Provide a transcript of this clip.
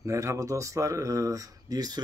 Merhaba dostlar. Bir süre